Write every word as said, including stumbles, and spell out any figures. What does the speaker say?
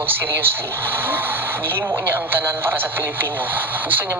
Seriously. Gihimo niya ang tanan para sa Pilipino. Gusto niya.